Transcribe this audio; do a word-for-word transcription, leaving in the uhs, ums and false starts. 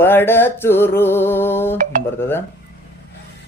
ಪಡಚೂರು ಹಿಂಗೆ ಬರ್ತದ.